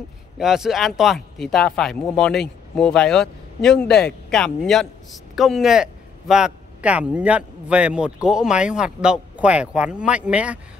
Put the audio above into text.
Sự an toàn thì ta phải mua Morning, mua Vios. Nhưng để cảm nhận công nghệ và cảm nhận về một cỗ máy hoạt động khỏe khoắn mạnh mẽ.